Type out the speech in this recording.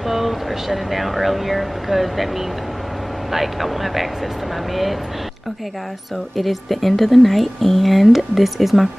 Close or shutting down earlier because that means like I won't have access to my meds. Okay guys, so it is the end of the night and this is my